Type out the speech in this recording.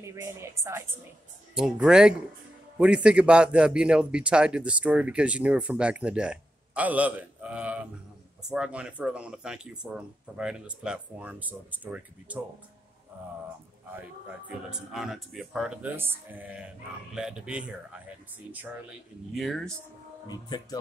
Really excites me. Well, Greg, what do you think about being able to be tied to the story because you knew her from back in the day? I love it. Before I go any further, I want to thank you for providing this platform so the story could be told. I feel it's an honor to be a part of this, and I'm glad to be here. I hadn't seen Charlie in years. We picked up